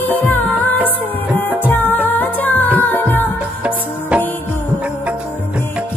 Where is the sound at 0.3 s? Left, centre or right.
Left.